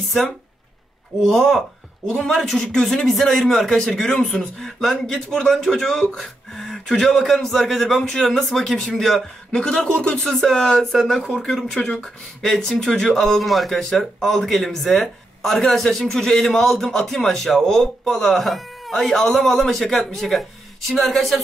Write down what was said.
Gitsem. Oha! Oğlum var ya, çocuk gözünü bizden ayırmıyor arkadaşlar, görüyor musunuz? Lan git buradan çocuk. Çocuğa bakar mısınız arkadaşlar? Ben bu çocuğa nasıl bakayım şimdi ya? Ne kadar korkunçsun sen. Senden korkuyorum çocuk. Evet, şimdi çocuğu alalım arkadaşlar. Aldık elimize. Arkadaşlar şimdi çocuğu elime aldım. Atayım aşağı. Hoppala. Ay ağlama ağlama, şaka yapmış şaka. Şimdi arkadaşlar.